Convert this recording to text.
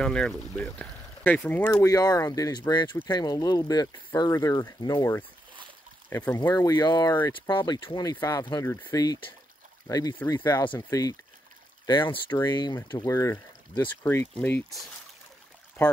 Down there a little bit. Okay, from where we are on Denny's Branch, we came a little bit further north. And from where we are, it's probably 2,500 feet, maybe 3,000 feet downstream to where this Creek meets.